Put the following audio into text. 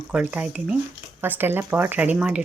ಹಾಕ್ಕೊಳ್ತಾ ಇದ್ದೀನಿ. ಫಸ್ಟೆಲ್ಲ pot ready ಮಾಡಿ.